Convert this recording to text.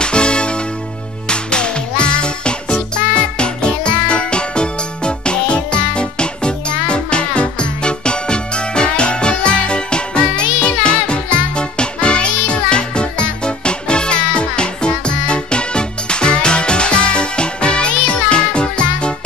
Gelang, Cipatu gelang, gelang si ramai-ramai. Mari pulang, marilah pulang, marilah pulang bersama-sama. Mari pulang, marilah pulang.